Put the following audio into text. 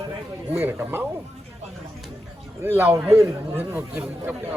มื้อนั้นก็เมา นี่เหล้ามื้อนี้เห็นบ่กินกับ